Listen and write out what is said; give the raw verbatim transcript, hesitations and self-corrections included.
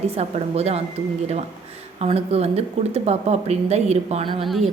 சாப்பிடும்போது அவன் தூங்கிடுவான். அவனுக்கு வந்து கொடுத்து பார்ப்போம் அப்படின்னு தான் இருப்பான். ஆனால் வந்து.